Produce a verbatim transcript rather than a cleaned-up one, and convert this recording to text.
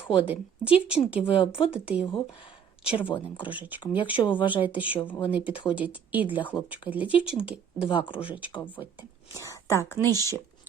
Підходить дівчинки, ви обводите його червоним кружечком. Якщо ви вважаєте, що вони підходять і для хлопчика, і для дівчинки, два кружечка обводьте. Так, нижче.